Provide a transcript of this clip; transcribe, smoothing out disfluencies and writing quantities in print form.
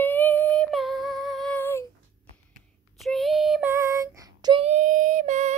Dreaming, dreaming, dreaming.